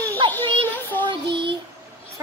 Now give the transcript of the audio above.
Light green for the